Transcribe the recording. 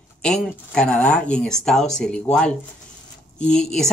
En Canadá y en Estados el igual. Y es